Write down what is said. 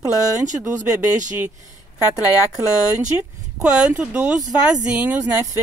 Implante dos bebês de Cattleya Aclandiae, quanto dos vasinhos, né,